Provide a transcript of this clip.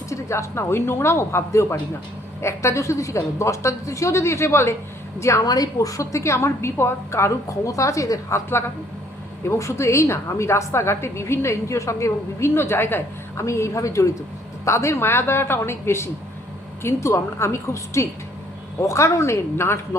ছেড়ে যাস না, ওই নোংরামও ভাবতেও পারি না। একটা জ্যোতিষী কেন, 10টা জ্যোতিষীও যদি এসে বলে যে আমার এই পোষ্য থেকে আমার বিপদ, কারুর ক্ষমতা আছে এদের হাত লাগাবে? এবং শুধু এই না, আমি রাস্তাঘাটে বিভিন্ন এনজিওর সঙ্গে এবং বিভিন্ন জায়গায় আমি এইভাবে জড়িত, তাদের মায়া দয়াটা অনেক বেশি, কিন্তু আমি খুব স্ট্রিক্ট। অকারণে না।